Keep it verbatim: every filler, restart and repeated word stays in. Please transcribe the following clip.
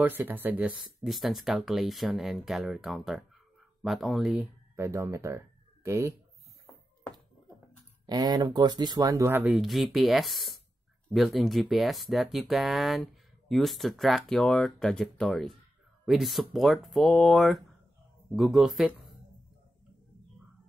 Course, it has a dis distance calculation and calorie counter, but only pedometer. Okay, and of course this one do have a G P S, built-in G P S that you can use to track your trajectory, with support for Google Fit.